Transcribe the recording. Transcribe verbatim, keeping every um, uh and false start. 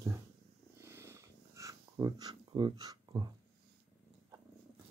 Чко, чко, чко.